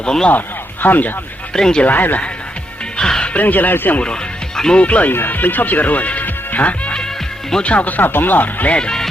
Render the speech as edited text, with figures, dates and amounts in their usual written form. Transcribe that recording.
Pom lor. Hom ja. Preng ji lai bla. Preng ji lai siang bro. Mu kloi nga, leng chop ji ka ruai. Ha? Mu chop ka sa pom lor le ja.